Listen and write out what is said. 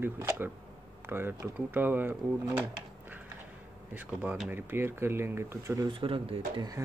देखो इसका टायर तो टूटा हुआ है, ओ नो, इसको बाद में रिपेयर कर लेंगे। तो चलो इसको रख देते हैं।